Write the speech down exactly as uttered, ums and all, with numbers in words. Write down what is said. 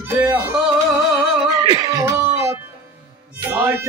Dehat.